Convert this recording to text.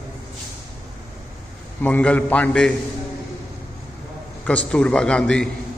Mangal Pandey, Kasturba Gandhi.